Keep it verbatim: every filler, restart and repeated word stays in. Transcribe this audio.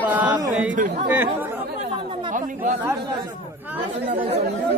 बाप रे।